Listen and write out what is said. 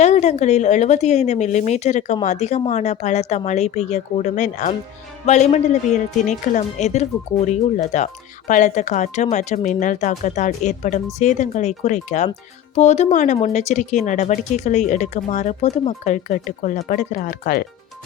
இடங்களில் 75 மில்லிமீட்டருக்கும் அதிகமான பலத்த மழை பெய்யக்கூடும் என வளிமண்டலவியல் திணைக்களம் எதிர்வு கூறியுள்ளது. பலத்த காற்று மற்றும் மின்னல் தாக்கத்தால் ஏற்படும் சேதங்களை குறைக்க போதுமான முன்னெச்சரிக்கை நடவடிக்கைகளை எடுக்குமாறு பொதுமக்கள் கேட்டுக் கொள்ளப்படுகிறார்கள்.